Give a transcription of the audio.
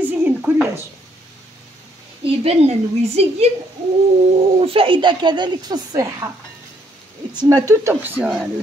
يزين كلش، يبنن ويزين، وفائدة كذلك في الصحة، تسمى toute option.